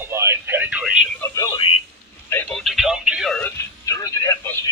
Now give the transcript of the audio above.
Line penetration ability, able to come to the Earth through the atmosphere.